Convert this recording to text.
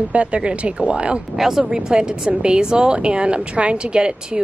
I bet they're gonna take a while. I also replanted some basil and I'm trying to get it to